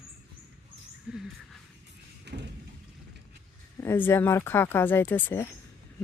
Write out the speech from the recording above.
এই যে আমার কাকা যাইতেছে।